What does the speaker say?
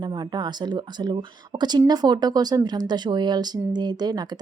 అన్నమాట. అసలు అసలు ఒక చిన్న ఫోటో కోసం మీరంతా షో చేయాల్సింది అయితే నాకు.